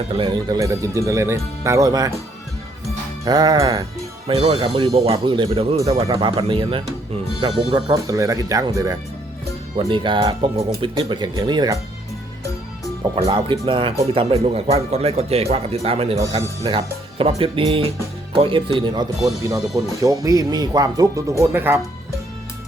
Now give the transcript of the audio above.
ทะเลนี่ทะเลน้ำจิ้มทะเลนี่น่าร่อยไหม ไม่ร่อยครับไม่ได้บอกว่าพื้นเลยไปดอกถ้าว่าถ้าผาปันเนียนนะ ถ้าบุงรสทะเลน่ากินจังเลยนะ วันนี้ก็ผมก็คงปิดคลิปไปแข่งอย่างนี้นะครับ พบกันลาวคลิปหน้าผมมีทำได้ลงกันคว้างกดไลค์กดแชร์คว้างกันติดตามให้แน่นอนกันนะครับสำหรับคลิปนี้ก็ FC เนี่ยทุกคนพี่น้องทุกคนโชคดีมีความสุขทุกๆคนนะครับ